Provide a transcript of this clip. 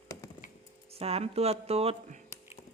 สามตัวโต๊ด